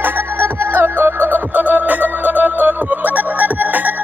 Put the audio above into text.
(no speech)